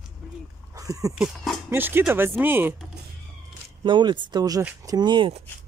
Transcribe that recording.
Мешки-то возьми. На улице-то уже темнеет.